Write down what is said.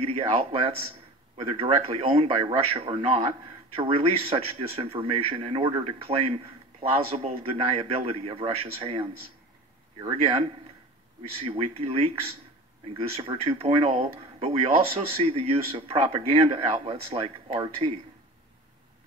Media outlets, whether directly owned by Russia or not, to release such disinformation in order to claim plausible deniability of Russia's hands. Here again, we see WikiLeaks and Guccifer 2.0, but we also see the use of propaganda outlets like RT.